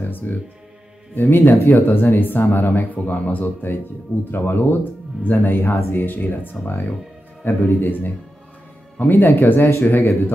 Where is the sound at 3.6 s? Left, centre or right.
Left.